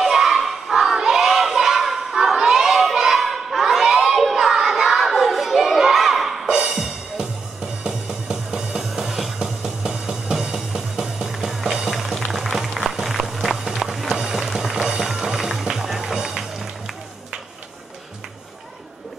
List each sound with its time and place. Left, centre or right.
0.0 s crowd: centre
6.4 s music: centre
13.0 s run: centre